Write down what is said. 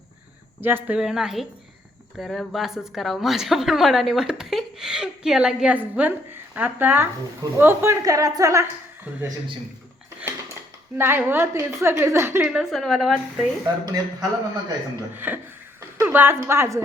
जास्त वेळ नाही, तर बासच करावं माझ्या पण मनाने वाटतंय. केला गॅस बंद, आता ओपन करा, चला. खुल शिमशिम. नाही हो, ते सगळे झाले नसन मला वाटतंय. तर पण यात हाला ना काय समजा. बास भाज.